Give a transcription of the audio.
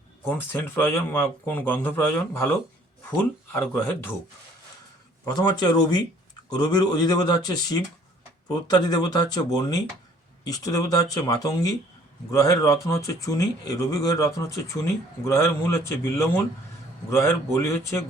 কোন সেন্ট প্রয়োজন বা কোন গন্ধ প্রয়োজন ভালো, ফুল আর গ্রহের ধূপ। প্রথম হচ্ছে রবি। রবির অধিদেবতা হচ্ছে শিব, প্রত্যাধি দেবতা হচ্ছে বর্ণি, ইষ্ট দেবতা হচ্ছে মাতঙ্গী, গ্রহের রত্ন হচ্ছে চুনি, এই রবি গ্রহের রত্ন হচ্ছে চুনি, গ্রহের মূল হচ্ছে বিল্লমূল, গ্রহের বলি হচ্ছে।